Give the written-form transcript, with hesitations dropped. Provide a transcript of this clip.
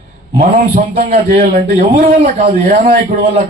మనం సొంతంగా చేయాలంటే ఎవరి వల్ల కాదు, ఏ నాయకుడి వల్ల.